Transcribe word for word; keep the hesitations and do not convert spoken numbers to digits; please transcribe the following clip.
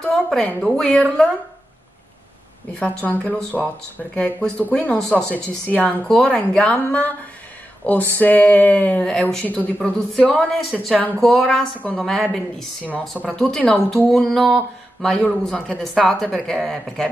Prendo Whirl, vi faccio anche lo swatch perché questo qui non so se ci sia ancora in gamma o se è uscito di produzione. Se c'è ancora, secondo me è bellissimo, soprattutto in autunno, ma io lo uso anche d'estate perché, perché è.